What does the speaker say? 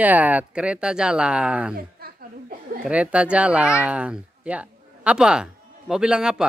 Lihat, kereta jalan. Kereta jalan. Ya, apa? Mau bilang apa?